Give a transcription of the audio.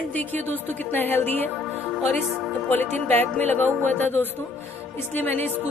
देखिए दोस्तों कितना हेल्दी है और इस पॉलीथीन बैग में लगा हुआ था दोस्तों, इसलिए मैंने इसको।